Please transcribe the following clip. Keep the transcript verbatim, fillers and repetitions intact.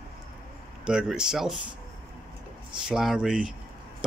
Burger itself, floury.